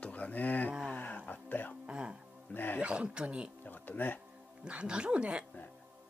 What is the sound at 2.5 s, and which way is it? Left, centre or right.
Speech, left.